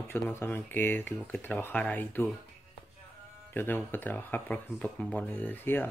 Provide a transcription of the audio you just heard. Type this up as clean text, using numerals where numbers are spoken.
Muchos no saben qué es lo que trabajar ahí duro. Yo tengo que trabajar, por ejemplo, como les decía,